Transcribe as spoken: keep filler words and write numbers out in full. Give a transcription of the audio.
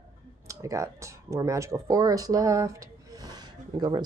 I got more Magical Forest left. Let me go over and